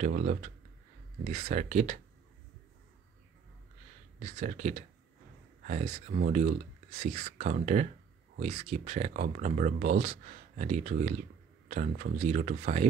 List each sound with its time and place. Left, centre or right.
0.0 s speech: right
4.2 s speech: right